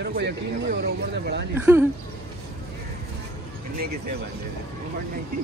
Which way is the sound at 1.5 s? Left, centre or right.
Centre.